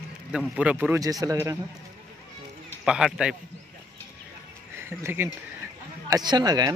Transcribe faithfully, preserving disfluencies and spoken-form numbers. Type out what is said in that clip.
एकदम पूरा बुरुज जैसा लग रहा है ना, पहाड़ टाइप। लेकिन अच्छा लगा है।